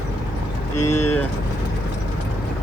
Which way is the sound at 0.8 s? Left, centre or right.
Left.